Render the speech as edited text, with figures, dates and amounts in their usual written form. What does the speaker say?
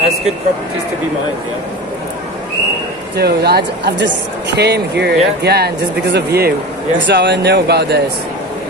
Has good properties to be mined, yeah. Dude, I've just came here again just because of you. Because I want to know about this.